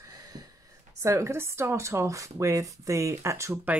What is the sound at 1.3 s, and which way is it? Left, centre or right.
Speech, right.